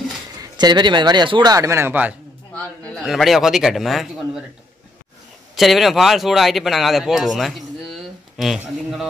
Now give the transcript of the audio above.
சரி பெரியம்மா, வடியா சூடாகட்டுமே. நாங்கள் பால் வடியா கொதிக்கட்டுமே. கொண்டு வரட்டும். சரி பெரியம்மா, பால் சூடாகிட்டு இப்போ நாங்கள் அதை போடுவோமே. ம். அதுங்களோ.